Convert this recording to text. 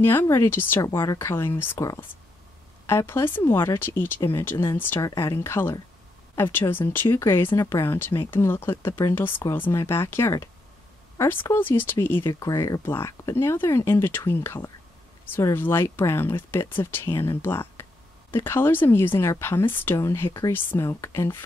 Now I'm ready to start watercoloring the squirrels. I apply some water to each image and then start adding color. I've chosen two grays and a brown to make them look like the brindle squirrels in my backyard. Our squirrels used to be either gray or black, but now they're an in-between color, sort of light brown with bits of tan and black. The colors I'm using are pumice stone, hickory smoke, and